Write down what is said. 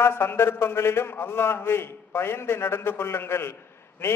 சந்தர்ப்பங்களிலும் அல்லாஹ்வை பயந்து நடந்து கொள்ளுங்கள்.